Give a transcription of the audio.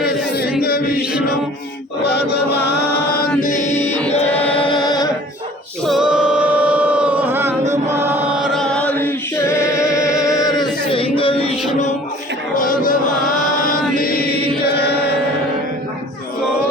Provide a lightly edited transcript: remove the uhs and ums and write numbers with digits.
सिंह विष्णु भगवान दी जय। सोहंग महाराज शेर सिंह विष्णु भगवान दी जय।